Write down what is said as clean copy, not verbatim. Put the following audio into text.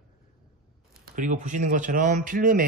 그리고 보시는 것처럼 필름에